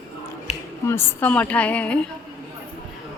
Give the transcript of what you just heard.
मस्त मठ आहे.